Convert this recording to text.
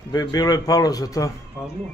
Bilo je palo za to. Palo?